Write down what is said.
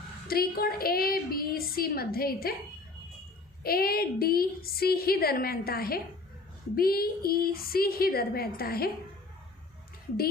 त्रिकोण ABCमध्ये इथे ADC ही दरम्यानता आहे, BEC ही दरम्यानता आहे.